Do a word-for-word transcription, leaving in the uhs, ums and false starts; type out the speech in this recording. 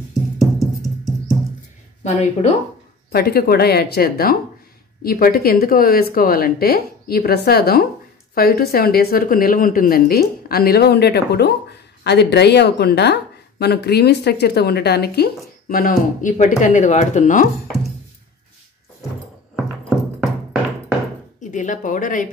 మనం ఇప్పుడు పటిక కూడా యాడ్ చేద్దాం. ఈ పటిక ఎందుకు వేసుకోవాలంటే ఈ ప్రసాదం five to seven days వరకు నిల్వ ఉంటుందండి. ఆ నిల్వ ఉండేటప్పుడు అది డ్రై అవ్వకుండా మనం క్రీమీ స్ట్రక్చర్తో ఉండటానికి మనం ఈ పటిక అనేది వాడుతున్నాం. ఇది ఇలా పౌడర్ అయిపోయి.